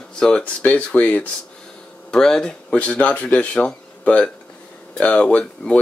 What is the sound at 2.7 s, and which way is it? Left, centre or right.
Speech, centre.